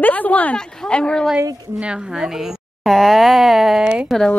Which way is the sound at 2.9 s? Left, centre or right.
Centre.